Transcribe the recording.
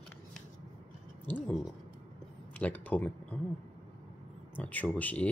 Ooh, like a poem. Oh, not sure who she